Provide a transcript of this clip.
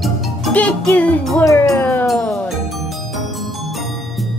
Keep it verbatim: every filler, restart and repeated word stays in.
Stitches World.